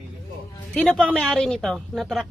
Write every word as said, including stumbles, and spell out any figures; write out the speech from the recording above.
Sino po ang may-ari nito na truck?